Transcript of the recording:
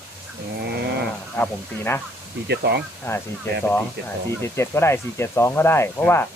อ๋อ ถ้าผมตีนะ 472 472 472 477ก็ได้472ก็ได้ เพราะว่า